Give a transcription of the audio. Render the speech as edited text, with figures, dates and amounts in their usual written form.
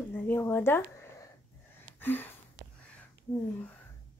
Навела, да?